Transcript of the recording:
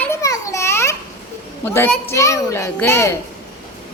முதற்றே உலகு.